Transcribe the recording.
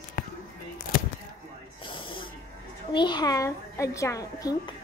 We have a giant pink.